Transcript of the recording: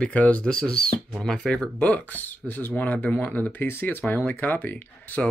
Because this is one of my favorite books. This is one I've been wanting in the PC. It's my only copy. So